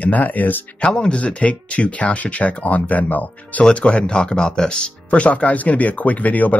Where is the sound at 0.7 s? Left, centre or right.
Centre.